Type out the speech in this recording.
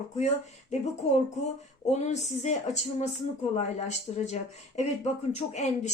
Korkuyor ve bu korku onun size açılmasını kolaylaştıracak. Evet, bakın çok endişe.